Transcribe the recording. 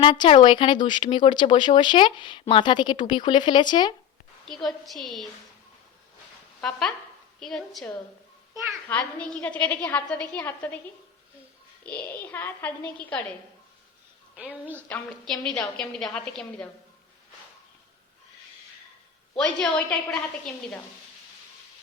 আচ্ছা, আর ও এখানে দুষ্টুমি করছে বসে বসে, মাথা থেকে টুপি খুলে ফেলেছে। কি করছিস পাপা? কি করছো? হাত নিয়ে কি করছে? দেখি হাতটা, দেখি হাতটা, দেখি। এই হাত, হাত নিয়ে কি করে? কেমড়ি দাও, কেমড়ি দাও, হাতে কেমড়ি দাও। ওই যে ওইটাই করে হাতে কেমড়ি দাও।